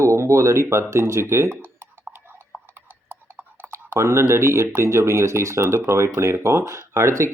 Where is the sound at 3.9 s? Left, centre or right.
Right.